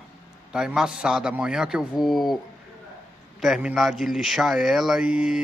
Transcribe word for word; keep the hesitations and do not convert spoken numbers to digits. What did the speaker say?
Tá emassada. Amanhã que eu vou terminar de lixar ela e...